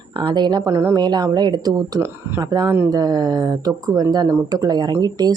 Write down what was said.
அதை என்ன பண்ணணும், மேலாவில் எடுத்து ஊற்றணும். அப்போ தான் அந்த தொக்கு வந்து அந்த முட்டைக்குள்ளே இறங்கி டேஸ்ட்.